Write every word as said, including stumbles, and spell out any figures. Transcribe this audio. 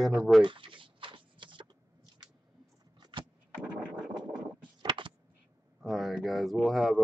Banner break. All right, guys, we'll have.